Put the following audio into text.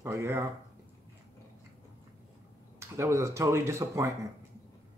So yeah, that was a totally disappointment.